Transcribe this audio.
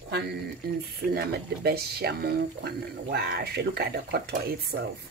Kwan nsu na mede bɛhyɛ mo nkwan no. Wahwɛ, look at the kɔtɔ itself.